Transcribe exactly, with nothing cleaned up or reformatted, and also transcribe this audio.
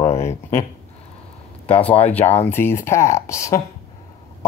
Right. That's why John sees Paps.